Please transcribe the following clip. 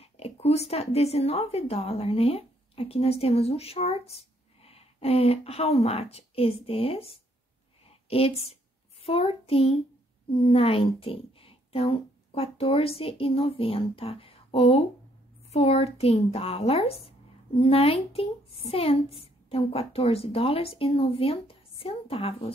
Custa 19 dólares, né? Aqui nós temos um shorts. How much is this? It's 14.90. Então, 14,90 ou $14.90. Então, 14 dólares e 90 centavos.